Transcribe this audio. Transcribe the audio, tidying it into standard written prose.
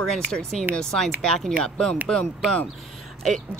We're going to start seeing those signs backing you up. Boom, boom, boom.